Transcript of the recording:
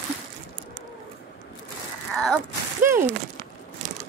Okay.